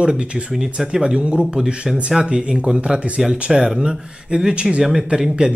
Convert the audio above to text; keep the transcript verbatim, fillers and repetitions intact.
Su iniziativa di un gruppo di scienziati incontratisi al CERN e decisi a mettere in piedi.